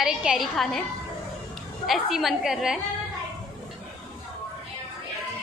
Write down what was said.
अरे कैरी खाने ऐसी मन कर रहा है।